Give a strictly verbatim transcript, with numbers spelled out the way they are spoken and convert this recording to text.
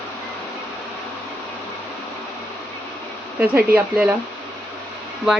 त्यासाठी आपल्याला वाट.